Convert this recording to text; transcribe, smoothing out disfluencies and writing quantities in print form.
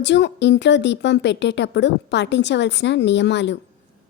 రోజు ఇంట్లో దీపం పెట్టేటప్పుడు పాటించవలసిన నియమాలు.